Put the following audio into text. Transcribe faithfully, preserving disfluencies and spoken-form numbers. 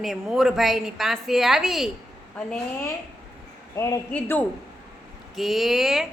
અને મોરભાઈની પાસે આવી અને એણે કીધું કે.